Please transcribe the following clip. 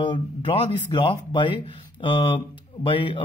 draw this graph by